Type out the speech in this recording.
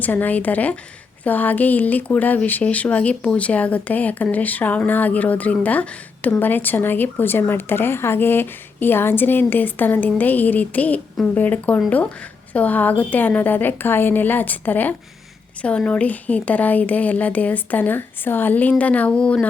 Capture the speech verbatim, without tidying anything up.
ಜನ ಇದ್ದಾರೆ. ಸೊ ಹಾಗೆ ಇಲ್ಲಿ ಕೂಡ ವಿಶೇಷವಾಗಿ ಪೂಜೆ ಆಗುತ್ತೆ, ಯಾಕಂದರೆ ಶ್ರಾವಣ ಆಗಿರೋದ್ರಿಂದ ತುಂಬಾ ಚೆನ್ನಾಗಿ ಪೂಜೆ ಮಾಡ್ತಾರೆ. ಹಾಗೆ ಈ ಆಂಜನೇಯನ ದೇವಸ್ಥಾನದಿಂದ ಈ ರೀತಿ ಬೇಡ್ಕೊಂಡು ಸೊ ಆಗುತ್ತೆ ಅನ್ನೋದಾದರೆ ಕಾಯನ್ನೆಲ್ಲ ಹಚ್ತಾರೆ. ಸೊ ನೋಡಿ, ಈ ಥರ ಇದೆ ಎಲ್ಲ ದೇವಸ್ಥಾನ. ಸೊ ಅಲ್ಲಿಂದ ನಾವು.